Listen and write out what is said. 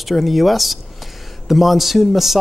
In the U.S. The monsoon massage.